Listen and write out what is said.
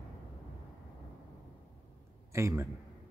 Amen.